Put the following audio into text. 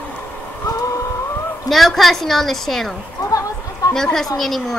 No cussing on this channel. Well, that wasn't as bad as I No cussing thought. anymore.